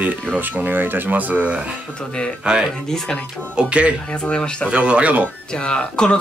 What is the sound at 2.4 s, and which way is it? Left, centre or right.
Speech, centre.